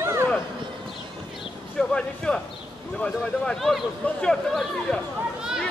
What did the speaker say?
Хорош. Еще, Ваня, еще. Давай, давай, давай, корпус, толчок, давай, Филя.